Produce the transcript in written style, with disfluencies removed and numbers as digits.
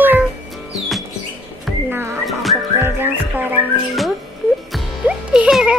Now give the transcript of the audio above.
Nah, aku pegang sekarang. Dut, dut, dut.